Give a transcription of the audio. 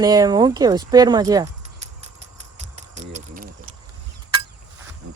ને હું કેવું સ્પેરમાં છે આ.